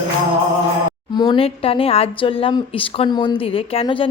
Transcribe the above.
মনের টানে আজ চললাম ইস্কন মন্দিরে। কেন জানি।